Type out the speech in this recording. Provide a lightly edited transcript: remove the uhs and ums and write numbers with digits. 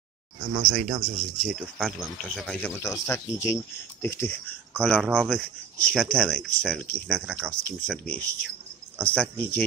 A może i dobrze, że dzisiaj tu wpadłam, proszę Państwa, bo to ostatni dzień tych kolorowych światełek wszelkich na krakowskim Przedmieściu. Ostatni dzień.